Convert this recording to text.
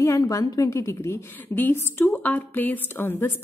And 120 degree, these two are placed on the